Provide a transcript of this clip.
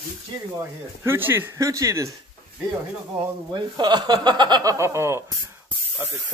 He's cheating on here. Who cheated? Who cheated? Leo, he don't go all the way. Oh.